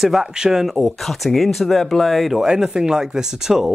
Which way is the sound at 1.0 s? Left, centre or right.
Centre.